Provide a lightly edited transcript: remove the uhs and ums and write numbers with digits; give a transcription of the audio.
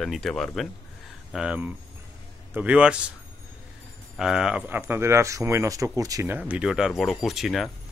নিতে পারবেন। তো ভিউয়ার্স, আপনাদের আর সময় নষ্ট করছি না, ভিডিওটা আর বড় করছি না।